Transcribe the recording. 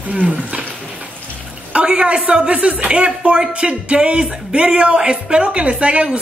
Okay guys, so this is it for today's video. Espero que les haya gustado.